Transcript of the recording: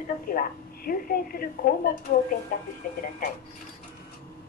ときは、修正する項目を選択してください。